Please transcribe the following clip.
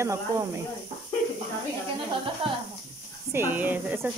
No come. Es que nosotros todas. Sí, eso.